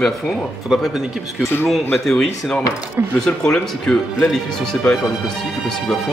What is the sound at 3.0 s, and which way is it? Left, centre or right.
Speech, right.